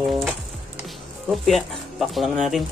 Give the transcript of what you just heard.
Kopya, pack lang natin.